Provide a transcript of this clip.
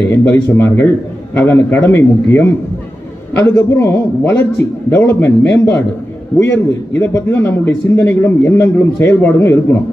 என்பதை சொன்னார்கள். ஆக அந்த கடமை முக்கியம். அதுக்கப்புறம் வளர்ச்சி, டெவலப்மெண்ட், மேம்பாடு, உயர்வு, இதை பற்றி தான் நம்மளுடைய சிந்தனைகளும் எண்ணங்களும் செயல்பாடுகளும் இருக்கணும்.